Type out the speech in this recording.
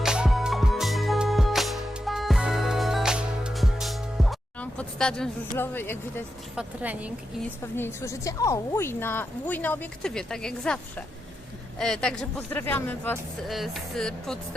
Pod stadion żużlowy, jak widać, trwa trening i nic pewnie nie słyszycie. O, łój na obiektywie, tak jak zawsze. Także pozdrawiamy Was z pod